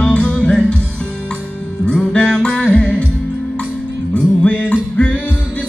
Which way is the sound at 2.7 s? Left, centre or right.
Left.